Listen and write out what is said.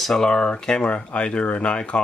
DSLR camera, either a Nikon